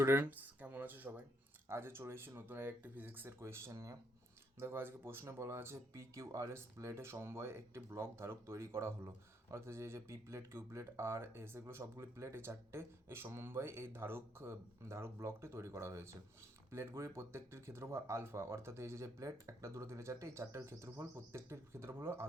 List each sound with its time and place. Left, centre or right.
0.0 s speech: right
1.6 s speech: right
3.4 s speech: right
4.6 s speech: right